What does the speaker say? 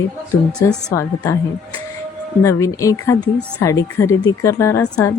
तुमचं स्वागत आहे. नवीन एखादी साडी खरेदी करणार असाल.